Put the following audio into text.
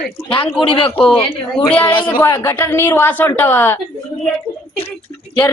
ಹೆಂಗ್ ಕುಡಿಬೇಕು? ಕುಡಿಯಾಳಿಗೆ ಗಟರ್ ನೀರ್ ವಾಸ ಹೊಂಟವ.